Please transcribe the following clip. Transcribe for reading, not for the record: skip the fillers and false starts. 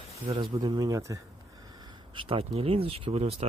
Зараз будемо міняти штатні лінзочки, будемо ставити.